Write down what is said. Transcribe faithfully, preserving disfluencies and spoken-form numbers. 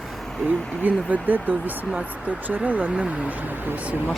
І він веде до вісімнадцятого джерела, не можна досі.